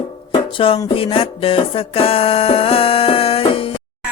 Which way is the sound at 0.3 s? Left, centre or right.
Centre.